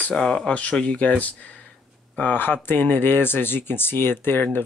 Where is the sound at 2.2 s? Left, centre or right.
Left.